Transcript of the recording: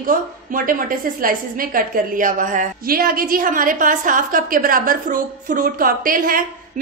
को मोटे मोटे से स्लाइसेस में कट कर लिया हुआ है। ये आगे जी हमारे पास हाफ कप के बराबर फ्रूट कॉकटेल है।